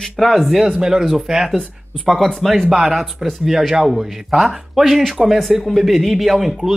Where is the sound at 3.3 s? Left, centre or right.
Centre.